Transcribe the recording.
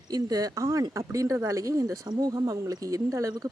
இந்த ஆண் அப்படின்றதாலேயே இந்த சமூகம் அவங்களுக்கு எந்த அளவுக்கு